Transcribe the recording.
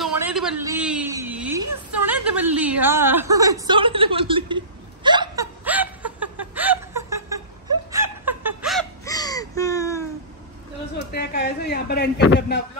सोने दी बल्ली, सोने दी बल्ली, हाँ सोने दी बल्ली। चलो सोते हैं गाइस, यहाँ पर एंड करते अपना।